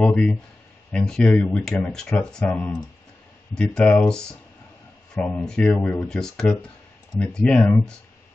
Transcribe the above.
Body, and here we can extract some details. From here we will just cut, and at the end